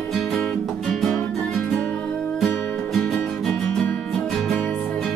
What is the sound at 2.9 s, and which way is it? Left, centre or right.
Music, centre.